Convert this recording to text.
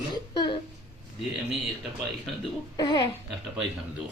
দিয়ে আমি একটা পা এখানে দেবো, হ্যাঁ। একটা পা এখানে দেবো।